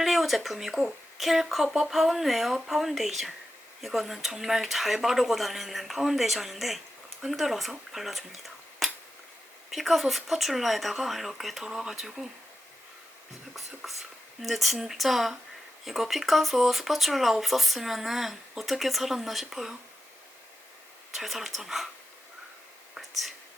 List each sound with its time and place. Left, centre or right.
0.0 s speech: centre
13.5 s speech: centre
21.1 s speech: centre